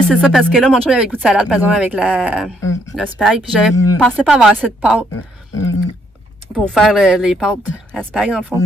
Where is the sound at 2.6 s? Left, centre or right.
Centre.